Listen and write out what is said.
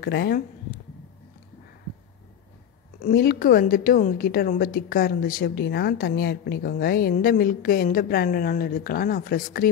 இருக்கிறேன். மில்க்கு வந்துட்டு உங்ககிட்ட ரொம்ப திக்காக இருந்துச்சு அப்படின்னா தண்ணி ஆட் பண்ணிக்கோங்க. எந்த மில்க்கு எந்த பிராண்ட் வேணாலும் எடுக்கலாம். நான் ஃப்ரெஷ் க்ரீம்.